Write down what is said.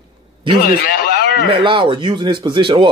Matt Lauer using his position.